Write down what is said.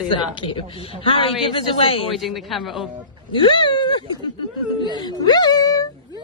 So cute. Harry, give us a wave. Avoiding the camera off. Woo! Woo!